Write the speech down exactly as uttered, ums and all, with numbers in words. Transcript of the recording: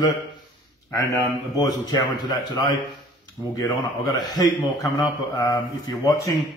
It. And um, the boys will chow into that today, and we'll get on it. I've got a heap more coming up. Um, if you're watching.